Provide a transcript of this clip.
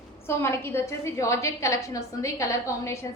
So మనకి ఇది వచ్చేసి జార్జెట్ కలెక్షన్ వస్తుంది. Colour combinations.